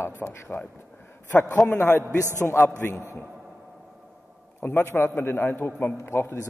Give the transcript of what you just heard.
War, schreibt. Verkommenheit bis zum Abwinken. Und manchmal hat man den Eindruck, man brauchte diese